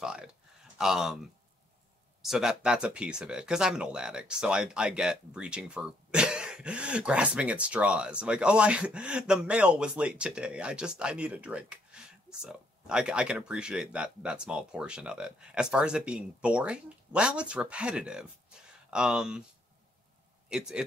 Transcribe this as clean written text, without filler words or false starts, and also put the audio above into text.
So that's a piece of it, because I'm an old addict, so I get reaching for grasping at straws. I'm like, oh, the mail was late today. I need a drink. So I can appreciate that small portion of it. As far as it being boring, well, it's repetitive. It's